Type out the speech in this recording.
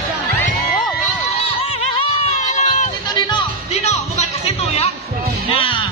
Bukan ke situ, Dino, Dino, bukan ke situ ya. Nah.